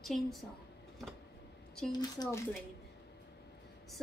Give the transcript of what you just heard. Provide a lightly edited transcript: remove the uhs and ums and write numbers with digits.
Chainsaw. Chainsaw blade.